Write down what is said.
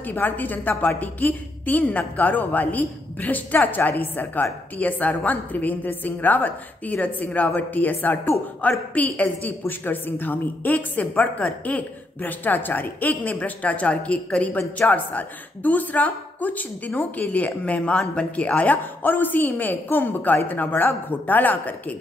कि भारतीय जनता पार्टी की तीन नक्कारों वाली भ्रष्टाचारी सरकार, TSR 1 Trivendra Singh Rawat, Tirath Singh Rawat TSR 2 और PSD Pushkar Singh Dhami, एक से बढ़कर एक भ्रष्टाचारी। एक ने भ्रष्टाचार किए करीबन 4 साल, दूसरा कुछ दिनों के लिए मेहमान बन के आया और उसी में कुंभ का इतना बड़ा घोटाला करके।